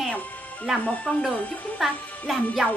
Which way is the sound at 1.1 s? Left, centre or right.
Centre.